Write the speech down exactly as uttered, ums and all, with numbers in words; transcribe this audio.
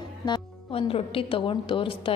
ನಾನು ಒಂದು ರೊಟ್ಟಿ ತೊಗೊಂಡು ತೋರಿಸ್ತಾ.